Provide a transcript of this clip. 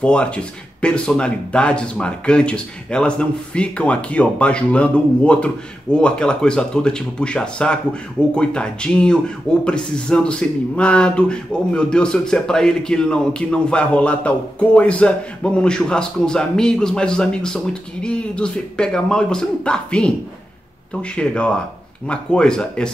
Fortes, personalidades marcantes, elas não ficam aqui, ó, bajulando um outro, ou aquela coisa toda tipo puxa-saco, ou coitadinho, ou precisando ser mimado, ou meu Deus, se eu disser pra ele que não vai rolar tal coisa, vamos no churrasco com os amigos, mas os amigos são muito queridos, pega mal e você não tá afim. Então chega, ó, uma coisa é